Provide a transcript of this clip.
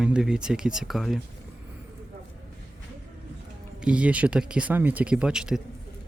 Дивіться, які цікаві. І є ще такі самі, тільки, бачите,